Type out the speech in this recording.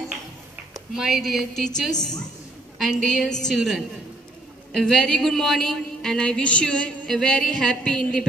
My dear teachers and dear children, a very good morning and I wish you a very happy Independence.